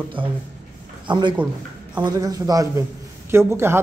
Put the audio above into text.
করতে হবে, আমরাই করব। আমাদের কাছে শুধু আসবেন। কেউ বুকে হাত।